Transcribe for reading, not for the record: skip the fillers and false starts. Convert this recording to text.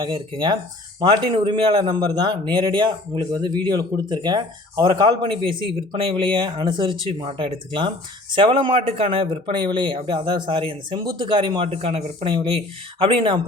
இருக்குங்க. மாட்டின் உரிமையாளர் நம்பர் தான் நேரடியாக உங்களுக்கு வந்து வீடியோவில் கொடுத்துருக்கேன். அவரை கால் பண்ணி பேசி விற்பனை விலையை அனுசரித்து மாட்டை எடுத்துக்கலாம். செவல மாட்டுக்கான விற்பனை விலை அப்படி, அதாவது சாரி, அந்த செம்புத்துக்காரி மாட்டுக்கான விற்பனை விலை அப்படின்னு நான்.